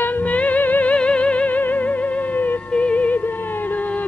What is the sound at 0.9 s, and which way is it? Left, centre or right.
Music, left.